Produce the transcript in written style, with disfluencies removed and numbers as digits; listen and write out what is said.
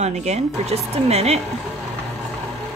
On again for just a minute.